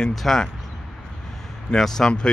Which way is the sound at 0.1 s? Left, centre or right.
Centre.